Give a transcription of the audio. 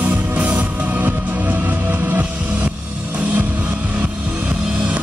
(no speech)